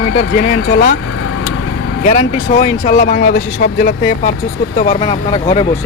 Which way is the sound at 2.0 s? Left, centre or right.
Left.